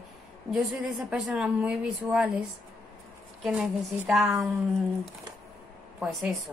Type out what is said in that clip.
Yo soy de esas personas muy visuales que necesitan, pues eso.